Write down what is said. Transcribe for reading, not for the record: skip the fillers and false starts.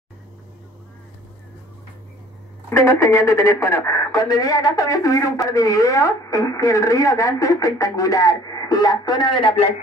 Tengo señal de teléfono. Cuando llegue a casa voy a subir un par de videos. Es que el río acá es espectacular. La zona de la playa.